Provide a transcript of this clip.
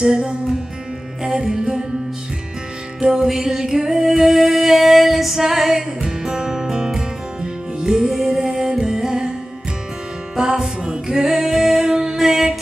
Selvom er det lønsk, då vil gø alle sig. Jet eller bare for gø.